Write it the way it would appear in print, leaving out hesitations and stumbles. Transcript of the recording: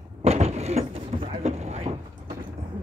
This is driving right.